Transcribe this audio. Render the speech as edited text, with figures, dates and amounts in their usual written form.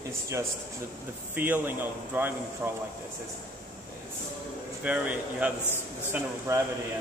It's just the feeling of driving a car like this is very, you have the center of gravity.